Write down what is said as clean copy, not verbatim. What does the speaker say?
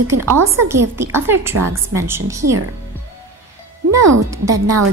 You can also give the other drugs mentioned here. Note that